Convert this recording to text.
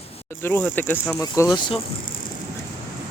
Друге таке саме колесо.